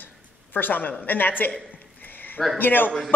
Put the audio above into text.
for some of them, and that's it. You Right, but what know, was